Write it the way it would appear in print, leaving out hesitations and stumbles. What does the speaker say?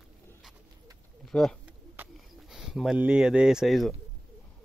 మళ్ళీ అదే సైజు.